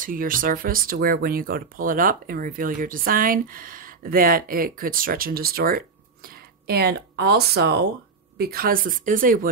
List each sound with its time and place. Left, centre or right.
0.0 s speech: right